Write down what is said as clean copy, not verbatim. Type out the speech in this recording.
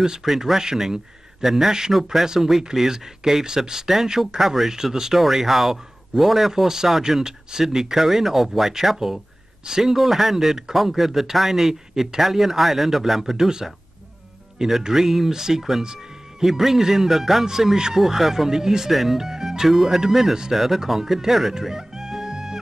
Newsprint rationing, the national press and weeklies gave substantial coverage to the story how Royal Air Force Sergeant Sidney Cohen of Whitechapel single-handed conquered the tiny Italian island of Lampedusa. In a dream sequence, he brings in the ganze Mishpucha from the East End to administer the conquered territory.